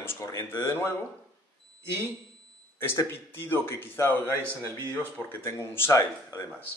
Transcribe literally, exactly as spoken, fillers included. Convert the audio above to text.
Corriente de nuevo y este pitido que quizá oigáis en el vídeo es porque tengo un S A I además.